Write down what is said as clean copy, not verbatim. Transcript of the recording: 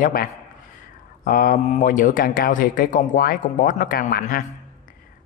Các bạn. Mồi nhử càng cao thì cái con quái, con boss nó càng mạnh ha.